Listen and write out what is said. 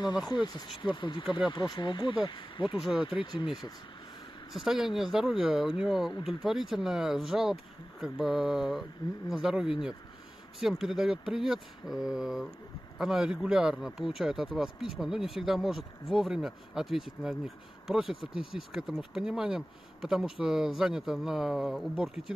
Она находится с 4 декабря прошлого года, вот уже третий месяц. Состояние здоровья у нее удовлетворительное, жалоб как бы на здоровье нет. Всем передает привет. Она регулярно получает от вас письма, но не всегда может вовремя ответить на них. Просит отнестись к этому с пониманием, потому что занята на уборке территории.